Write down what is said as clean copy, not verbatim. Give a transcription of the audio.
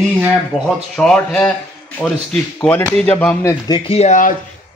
है, बहुत शॉर्ट है। और इसकी क्वालिटी जब हमने देखी है आज।